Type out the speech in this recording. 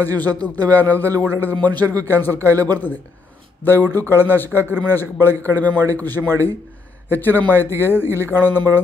ಜೀವಿ ಸತ್ತೋಗ್ತವೆ. ಆ ನೆಲದಲ್ಲಿ ಓಡಾಡಿದ್ರೆ ಮನುಷ್ಯರಿಗೂ ಕ್ಯಾನ್ಸರ್ ಕಾಯಿಲೆ ಬರ್ತದೆ. ದಯವಿಟ್ಟು ಕಳೆನಾಶಕ, ಕ್ರಿಮಿನಾಶಕ ಬಳಕೆ ಕಡಿಮೆ ಮಾಡಿ ಕೃಷಿ ಮಾಡಿ. ಹೆಚ್ಚಿನ ಮಾಹಿತಿಗೆ ಇಲ್ಲಿ ಕಾಣುವ ನಂಬರ್ಗಳನ್ನು.